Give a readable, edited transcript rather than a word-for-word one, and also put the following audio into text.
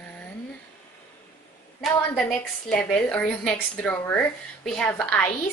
Now, on the next level or yung next drawer, we have ice.